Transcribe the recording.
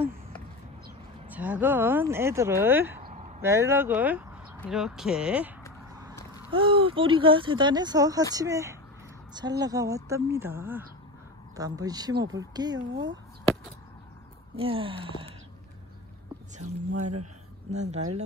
작은 애들을, 라일락을 이렇게, 아우, 뿌리가 대단해서 아침에 잘라가 왔답니다. 또 한번 심어 볼게요. 이야, 정말 난 라일락.